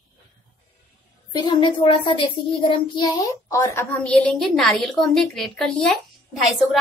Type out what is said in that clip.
फिर हमने थोड़ा सा देसी घी गरम किया है और अब हम ये लेंगे नारियल को हमने ग्रेट कर लिया है, 250 ग्राम।